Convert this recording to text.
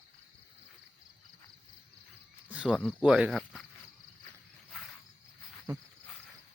สวนกล้วยครับ